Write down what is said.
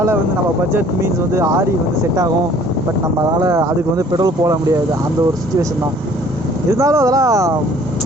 வந்து நம்ம budget means வந்து ஆரி வந்து செட் ஆகும். பட் நம்மளால் அதுக்கு வந்து பெட்ரோல் போட முடியாது, அந்த ஒரு சுச்சுவேஷன் தான். இருந்தாலும் அதெல்லாம்.